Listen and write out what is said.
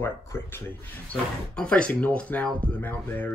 Quite quickly. So I'm facing north now. The mount there.